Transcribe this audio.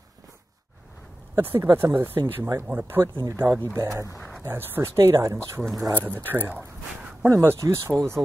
Let's think about some of the things you might want to put in your doggie bag as first aid items for when you're out on the trail. One of the most useful is a